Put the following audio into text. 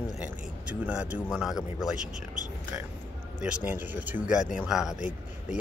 And they do not do monogamy relationships. Okay. Their standards are too goddamn high. They